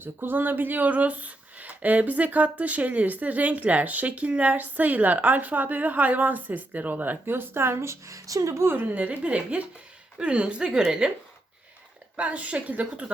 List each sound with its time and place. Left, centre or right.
0.0 s speech: right
8.6 s a woman's voice: right; by 11.1 s centre
12.1 s a woman's voice: right